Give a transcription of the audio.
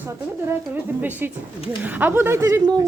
Ви директор, ви підпишіть. Або дайте відмову.